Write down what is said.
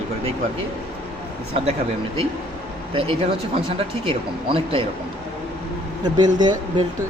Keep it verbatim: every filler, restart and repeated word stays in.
করে দেখবো আর কি, স্যার দেখাবে এমনিতেই। তা এটার হচ্ছে ফাংশনটা ঠিক এরকম, অনেকটা এরকম। বেল দিয়ে বেল্ট।